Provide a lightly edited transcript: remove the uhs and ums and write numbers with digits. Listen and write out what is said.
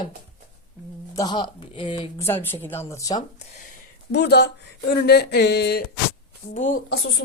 Daha güzel bir şekilde anlatacağım. Burada önüne bu Asus'un